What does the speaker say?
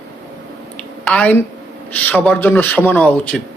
আইন সবার জন্য সমান হওয়া উচিত।